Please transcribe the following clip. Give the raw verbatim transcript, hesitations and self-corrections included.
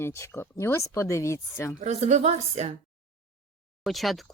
І ось подивіться, розвивався спочатку.